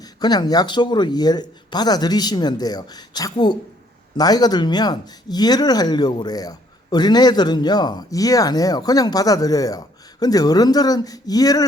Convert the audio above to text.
그냥 약속으로 이해 받아들이시면 돼요. 자꾸 나이가 들면 이해를 하려고 그래요. 어린애들은요, 이해 안 해요. 그냥 받아들여요. 근데 어른들은 이해를